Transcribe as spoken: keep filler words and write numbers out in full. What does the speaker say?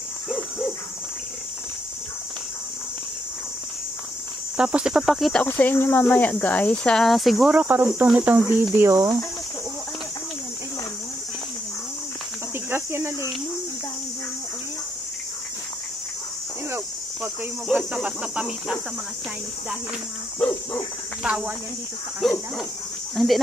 Tapos ipapakita ko sa inyo mamaya guys. Uh, siguro karugtong nitong video. Ano to? Oh, ano, ano yan? Ay, lemon. Ah, lemon. Patigas yan na lemon. Ang daming bunga, oh. Huwag kayo magbasta-basta pamita sa mga Chinese dahil na bawal yan dito sa kanila. Hindi.